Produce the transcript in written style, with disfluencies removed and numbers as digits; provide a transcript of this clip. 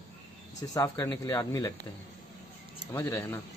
इसे साफ़ करने के लिए आदमी लगते हैं, समझ रहे हैं ना।